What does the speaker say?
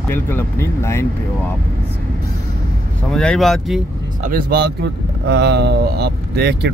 बिल्कुल अपनी लाइन पे हो आप। समझ आई बात की? अब इस बात को आप देख के।